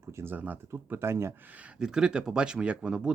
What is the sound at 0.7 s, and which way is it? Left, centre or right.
Speech, right.